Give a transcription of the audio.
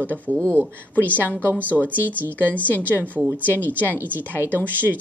的服务。富里乡公所积极跟县政府、监理站以及台东市。